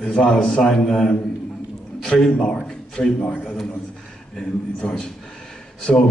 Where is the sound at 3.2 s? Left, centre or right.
Left.